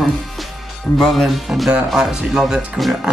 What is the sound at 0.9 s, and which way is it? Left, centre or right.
Speech, centre.